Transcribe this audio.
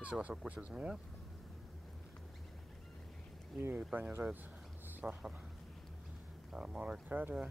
Если вас укусит змея и понижает сахар арморикария.